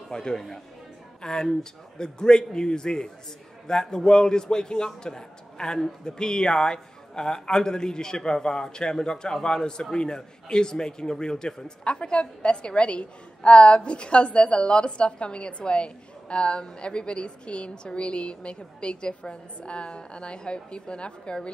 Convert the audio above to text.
By doing that. And the great news is that the world is waking up to that. And the PEI, under the leadership of our chairman, Dr. Alvaro Sobrino, is making a real difference. Africa, best get ready, because there's a lot of stuff coming its way. Everybody's keen to really make a big difference, and I hope people in Africa are really